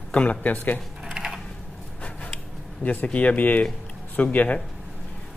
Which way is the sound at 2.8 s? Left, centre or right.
Left.